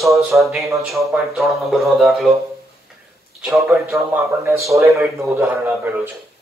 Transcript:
સ્વાધ્યાયનો 6.3 નંબરનો દાખલો. 6.3માં આપણને સોલેનોઇડનું ઉદાહરણ આપેલું છે.